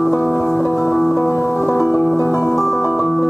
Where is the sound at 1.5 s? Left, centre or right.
Left.